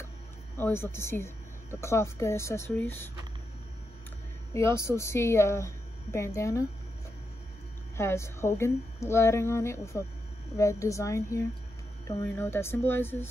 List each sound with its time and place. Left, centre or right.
0.6 s speech: centre
4.6 s speech: centre
8.0 s speech: centre